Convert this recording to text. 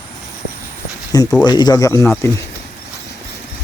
Yan po ay igagayak na natin.